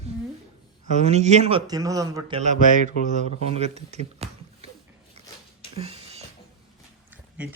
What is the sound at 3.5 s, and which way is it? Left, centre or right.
Speech, right.